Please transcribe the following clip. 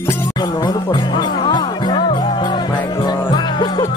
नुहाउनु पर्छ। My God.